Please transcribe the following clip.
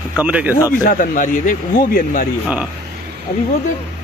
कमरे के हिसाब से। वो भी साथ अलमारी है, देख वो भी अलमारी है। हाँ। अभी वो देख।